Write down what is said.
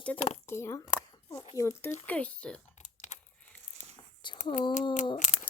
뜯어볼게요. 이거 뜯겨 있어요. 저.